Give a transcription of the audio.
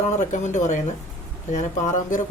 Recommend പറയുന്നത്. ഞാനിപ്പോൾ 6 ampere.